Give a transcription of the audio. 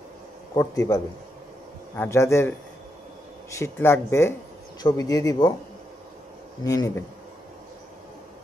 করতেই পারবেন। আর যাদের শীট লাগবে ছবি দিয়ে দিব, নিয়ে নেবেন।